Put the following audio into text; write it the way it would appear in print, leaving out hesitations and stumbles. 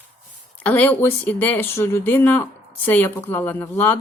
Але ось іде, що людина, це я поклала на владу.